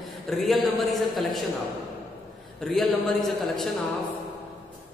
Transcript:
Real number is a collection of, real number is a collection of।